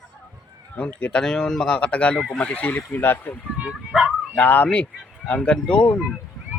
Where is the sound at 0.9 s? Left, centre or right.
Centre; by 3.3 s left.